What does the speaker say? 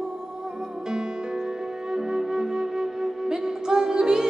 من قلبي.